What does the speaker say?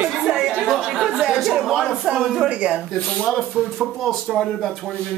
She could say, I did it once, I will do it again. There's a lot of food. Football started about 20 minutes.